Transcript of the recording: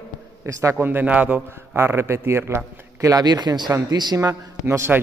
está condenado a repetirla. Que la Virgen Santísima nos ayude.